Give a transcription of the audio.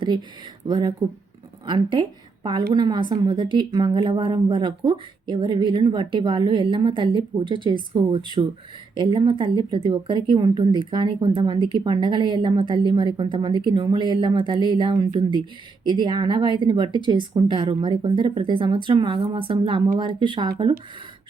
వరకు, అంటే పాల్గొన మాసం మొదటి మంగళవారం వరకు ఎవరి వీలును బట్టి వాళ్ళు ఎల్లమ్మ తల్లి పూజ చేసుకోవచ్చు. ఎల్లమ్మ తల్లి ప్రతి ఒక్కరికి ఉంటుంది. కానీ కొంతమందికి పండగల ఎల్లమ్మ తల్లి, మరి కొంతమందికి నోముల ఎల్లమ్మ తల్లి ఇలా ఉంటుంది. ఇది ఆనవాయితీని బట్టి చేసుకుంటారు. మరి కొందరు ప్రతి సంవత్సరం మాఘమాసంలో అమ్మవారికి శాఖలు.